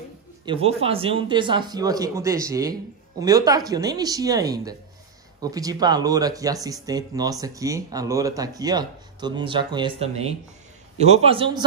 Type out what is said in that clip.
Eu vou fazer um desafio aqui com o DG. O meu tá aqui, eu nem mexi ainda. Vou pedir pra Loura aqui, assistente nossa aqui. A Loura tá aqui, ó. Todo mundo já conhece também. Eu vou fazer um desafio.